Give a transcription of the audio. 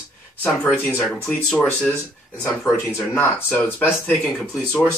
Some proteins are complete sources and some proteins are not. So it's best to take in complete sources.